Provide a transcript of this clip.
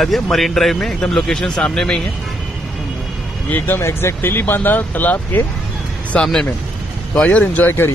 दिया marine drive में, एकदम लोकेशन सामने में ही है ये, एकदम एग्जैक्ट तेलीबांधा तालाब के सामने में। तो आइए और एंजॉय करिए।